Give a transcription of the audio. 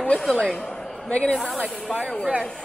Whistling. Making it sound like fireworks. Yes.